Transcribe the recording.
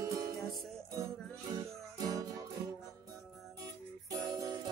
Seorang.